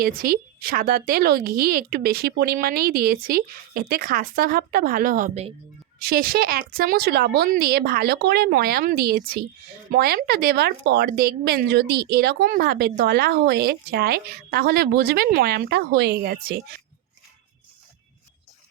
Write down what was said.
দিয়েছি। সাদা তেল ও ঘি একটু বেশি পরিমাণেই দিয়েছি, এতে খাস্তা ভাবটা ভালো হবে। শেষে 1 চামচ লবণ দিয়ে ভালো করে ময়াম দিয়েছি। ময়ামটা দেওয়ার পর দেখবেন যদি এরকমভাবে দলা হয়ে যায় তাহলে বুঝবেন ময়ামটা হয়ে গেছে।